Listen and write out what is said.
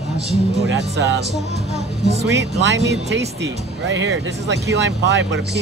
Oh, that's sweet, limey, tasty right here. This is like key lime pie, but a